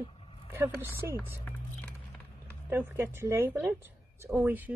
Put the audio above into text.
Cover the seeds. Don't forget to label it. It's always